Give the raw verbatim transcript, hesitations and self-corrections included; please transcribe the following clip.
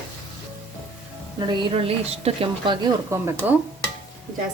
ನೋಡಿ, ಈರುಳ್ಳಿ ಇಷ್ಟು ಕೆಂಪಾಗಿ ಹುರ್ಕೊಬೇಕು. ಜಾಸ್ತಿ.